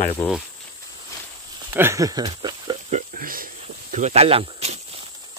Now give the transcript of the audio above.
말고. 그거 딸랑.